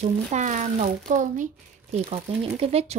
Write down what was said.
Chúng ta nấu cơm ấy thì có những cái vết.